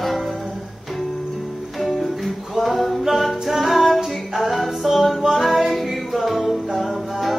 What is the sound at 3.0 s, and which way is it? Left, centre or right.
Music, centre.